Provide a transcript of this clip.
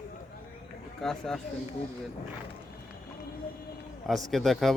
কাছে আসবেন, ঘুরবেন। আজকে দেখাবো।